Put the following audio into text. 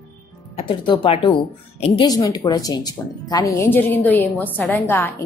అతడితో పాటు ఎంగేజ్మెంట్ కూడా చేయించుకుంది. కానీ ఏం జరిగిందో ఏమో, సడన్గా.